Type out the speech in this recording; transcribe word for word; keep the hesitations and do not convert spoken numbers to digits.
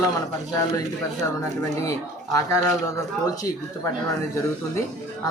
మన పరిసరాల్లో, ఇంటి పరిసరాలు ఉన్నటువంటి ఆకారాల ద్వారా పోల్చి గుర్తుపట్టడం అనేది జరుగుతుంది.